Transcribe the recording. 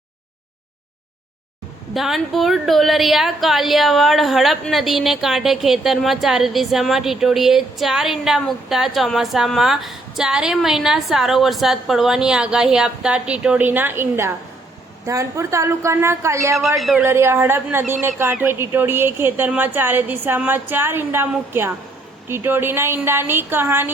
ધાનપુર ડોલરિયા કાલિયાવાડ હડપ નદીને કાંઠે ખેતરમાં ચારે દિશામાં ટીટોડીએ ચાર ઈંડા મૂકતા ચોમાસામાં ચારે મહિના સારો વરસાદ પડવાની આગાહી આપતા ટીટોડીના ઈંડા. ધાનપુર તાલુકાના કાલિયાવાડ ડોલરિયા હડપ નદીને કાંઠે ટીટોડીએ ખેતરમાં ચારે દિશામાં ચાર ઈંડા મૂક્યા. ટીટોડીના ઈંડાની કહાની.